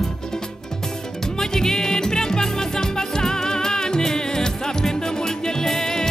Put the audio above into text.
Ma jigéen biram par ma samba saane sa penda mbul jële.